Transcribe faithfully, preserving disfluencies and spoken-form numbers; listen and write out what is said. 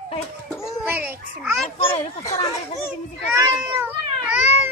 पहिला एकछिन। कस्तो राम्रो छ। तिमी चाहिँ।